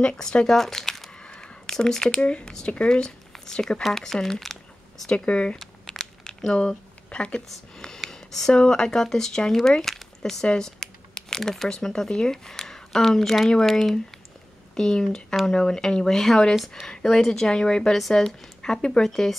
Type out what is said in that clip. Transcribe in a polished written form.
Next, I got some stickers, sticker packs, and sticker little packets. So I got this January. This says the first month of the year. January themed, I don't know in any way how it is related to January, but it says happy birthday.